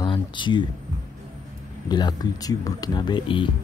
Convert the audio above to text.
Talentueux de la culture burkinabé et.